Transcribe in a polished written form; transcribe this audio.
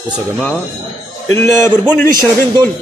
بصوا يا جماعة البربوني ليه الشنبين دول؟